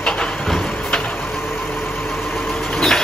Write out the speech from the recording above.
(no speech)